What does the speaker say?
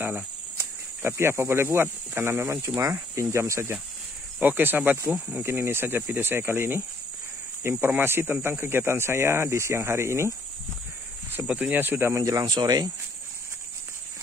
Tapi apa boleh buat, karena memang cuma pinjam saja. Oke sahabatku, mungkin ini saja video saya kali ini. Informasi tentang kegiatan saya di siang hari ini. Sebetulnya sudah menjelang sore.